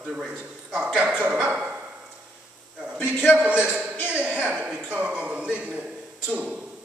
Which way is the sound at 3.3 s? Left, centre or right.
Right.